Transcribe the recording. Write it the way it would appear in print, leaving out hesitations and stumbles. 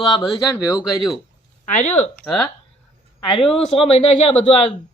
આ બધું છે ને ભેગું કર્યું. આર્યું. હા. આર્યું 100 મહિના છે આ બધું આ.